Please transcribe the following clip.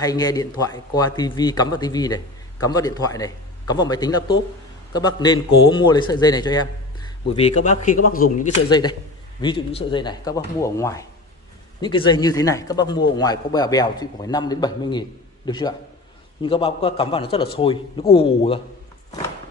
Hay nghe điện thoại qua tivi, cắm vào tivi này, cắm vào điện thoại này, cắm vào máy tính laptop, các bác nên cố mua lấy sợi dây này cho em. Bởi vì các bác khi các bác dùng những cái sợi dây đây, ví dụ những sợi dây này các bác mua ở ngoài, những cái dây như thế này các bác mua ở ngoài có bèo bèo chỉ cũng phải 5 đến 70 nghìn, được chưa ạ? Nhưng các bác cắm vào nó rất là sôi, nó ù ù rồi.